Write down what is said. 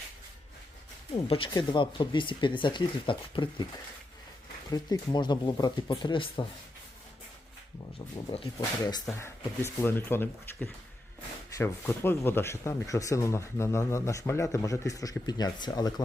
Ну, бачки два по 250 літрів, так, впритик. Впритик можна було брати по 300. Можна було брати по 300. По 2,5 тонни бочки. Ще в котлові вода, ще там, якщо сильно нашмаляти, може тиск трошки піднятися. Але